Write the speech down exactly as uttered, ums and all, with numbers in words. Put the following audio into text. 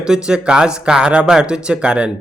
হচ্ছে কাজ, কাহারাবা অর্থ হচ্ছে কারেন্ট।